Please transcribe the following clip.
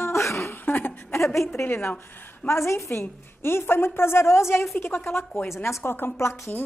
Não era bem trilha, não. Mas, enfim. E foi muito prazeroso, e aí eu fiquei com aquela coisa, né? Nós colocamos plaquinha.